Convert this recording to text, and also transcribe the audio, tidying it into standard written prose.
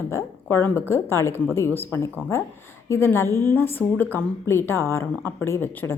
நம்ம குழம்புக்கு தாளிக்கும் போது யூஸ் பண்ணிக்கோங்க. இது நல்லா சூடு கம்ப்ளீட்டாக ஆறணும், அப்படியே வச்சுடுங்க.